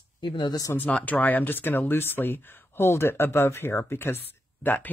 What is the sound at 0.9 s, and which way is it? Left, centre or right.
Speech, left.